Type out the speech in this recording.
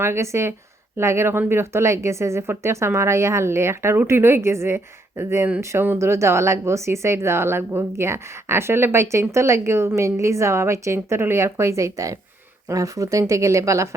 আমার গেছে লাগে এখন বিরক্ত লাগ গেছে যে প্রত্যেক সামার আইয়া হারলে একটা রুটিন অই গেছে, যেন সমুদ্র যাওয়া লাগবো, সি সাইড যাওয়া লাগবো গিয়া। আসলে বাইচ্চাইন্তর লাগিও মেইনলি যাওয়া, বাইচ্চাইন্তরে লইয়া আর কই যাইতায়, আর ফুরুতাইন্তে গেলে বালা পায়।